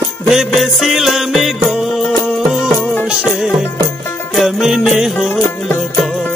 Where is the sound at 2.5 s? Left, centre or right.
Centre.